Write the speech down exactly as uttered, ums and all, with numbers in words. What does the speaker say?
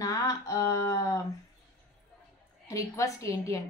నా రిక్వెస్ట్ ఏంటి అంటే.